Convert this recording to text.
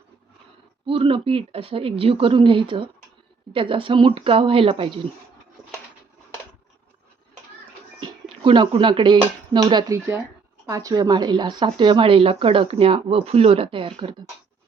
पूर्ण पीठ असं एकजीव करून घ्यायचं, त्याचा असा मुटका व्हायला पाहिजे. कुणाकुणाकडे नवरात्रीच्या पाचव्या माळेला, सातव्या माळेला कडकण्या व फुलोरा तयार करतात.